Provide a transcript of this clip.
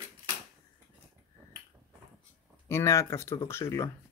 Είναι άκαυτο το ξύλο.